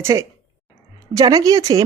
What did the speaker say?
জানা গিয়েছে,